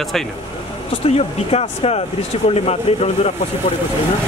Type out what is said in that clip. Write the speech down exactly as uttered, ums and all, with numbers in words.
छैन। जस्तो यो विकासका दृष्टिकोणले मात्रै डडेलधुरा पछि परेको छैन।